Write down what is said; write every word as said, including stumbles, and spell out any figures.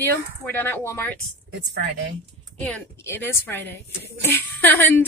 We're done at Walmart. It's Friday. And it is Friday. And